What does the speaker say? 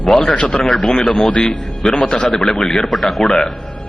வால் நட்சத்திரங்கள் பூமியில மோதி விரும்பத்தகாத விளைவுகள் ஏற்பட்டா கூட.